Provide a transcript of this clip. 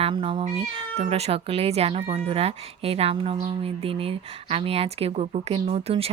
রামনবমী তোমরা সকলেই জানো বন্ধুরা। এই রামনবমীর দিনে আমি আজকে গপুকে নতুন।